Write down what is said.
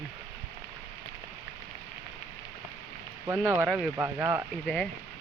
ಹೊನ್ನಾವರ ವಿಭಾಗ ಇದೆ.